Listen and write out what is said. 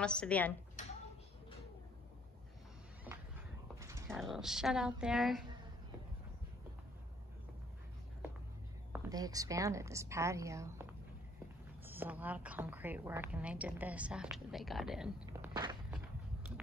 Almost to the end. Got a little shed out there. They expanded this patio. This is a lot of concrete work, and they did this after they got in.